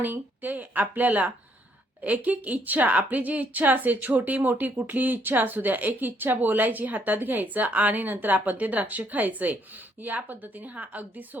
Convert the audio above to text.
आणि ते आपल्याला एक एक इच्छा, आपली जी इच्छा असेल, छोटी मोठी कुठलीही इच्छा असू द्या, एक इच्छा बोलायची, हातात घ्यायचं आणि नंतर आपण ते द्राक्ष खायचंय. या पद्धतीने हा अगदी सोपा.